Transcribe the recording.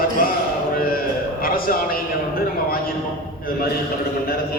சார்பாக ஒரு அரசு ஆணையங்க வந்து நம்ம வாங்கியிருக்கோம். இது மாதிரி 12 மணி நேரத்தில்.